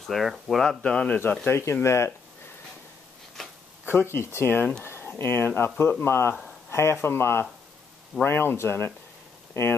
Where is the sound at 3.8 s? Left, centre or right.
Left.